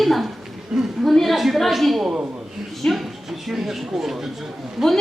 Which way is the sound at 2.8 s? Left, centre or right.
Left.